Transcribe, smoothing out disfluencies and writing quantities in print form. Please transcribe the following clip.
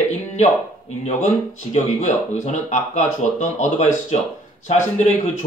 입력은 직역이고요. 여기서는 아까 주었던 advice죠. 자신들의 그